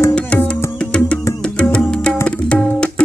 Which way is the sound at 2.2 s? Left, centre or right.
Centre.